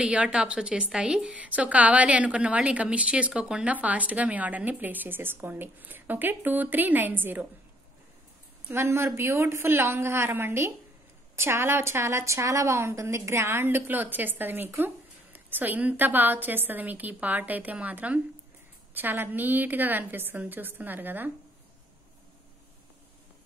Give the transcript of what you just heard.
Ear tops వచ్చేస్తాయి. So కావాలి అనుకున్న వాళ్ళు ఇంకా మిస్ చేసుకోకుండా ఫాస్ట్గా మీ ఆర్డర్ని ప్లేస్ చేసేసుకోండి. Okay, 2390. One more beautiful long హారం అండి. చాలా చాలా చాలా బాగుంటుంది. గ్రాండ్ లుక్లో వచ్చేస్తుంది మీకు. సో ఇంత బాగా వచ్చేస్తుంది మీకు ఈ పార్ట్ అయితే మాత్రం చాలా నీట్గా కనిపిస్తుంది, చూస్తున్నారు కదా.